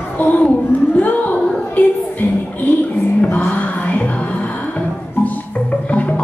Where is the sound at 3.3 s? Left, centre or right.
Left.